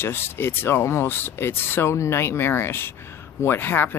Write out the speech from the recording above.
It's so nightmarish what happened.